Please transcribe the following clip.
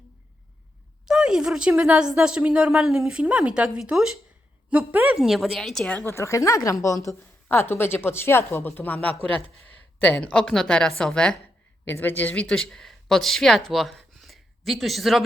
No i wrócimy z naszymi normalnymi filmami, tak, Wituś? No pewnie, bo ja go trochę nagram, bo on tu... A, tu będzie pod światło, bo tu mamy akurat ten okno tarasowe, więc będziesz, Wituś, pod światło. Wituś zrobi.